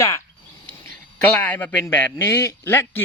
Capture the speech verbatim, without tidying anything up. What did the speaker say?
จะ กลายมาเป็นแบบนี้และ